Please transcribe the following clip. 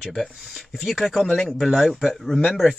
But if you click on the link below, but remember, if